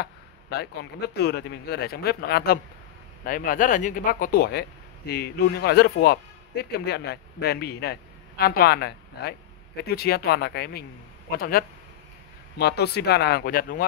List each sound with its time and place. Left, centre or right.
0.0 s speech: left